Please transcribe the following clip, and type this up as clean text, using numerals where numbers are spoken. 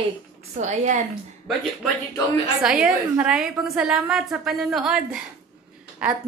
So, ayan. But you told me I So, ayun. Marami pong salamat sa panonood. At